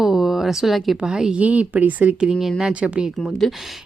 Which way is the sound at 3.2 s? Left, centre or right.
Centre.